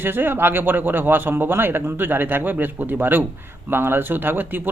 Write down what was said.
শেষে আগে পরে করে হওয়ার সম্ভাবনা, এটা কিন্তু জারি থাকবে বৃহস্পতিবারেও, বাংলাদেশেও থাকবে, ত্রিপুরা।